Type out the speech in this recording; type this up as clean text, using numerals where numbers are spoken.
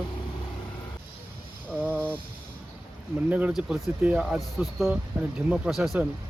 मंडणगडची परिस्थिती आज सुस्त आणि ढिम्म प्रशासन.